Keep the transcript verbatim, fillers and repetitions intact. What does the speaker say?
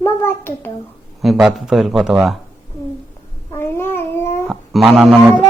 మా భర్తతో. మీ భర్తతో వెళ్ళిపోతావా? మా నాన్న.